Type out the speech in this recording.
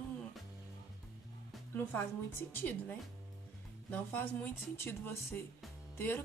Não faz muito sentido, né? Não faz muito sentido você ter o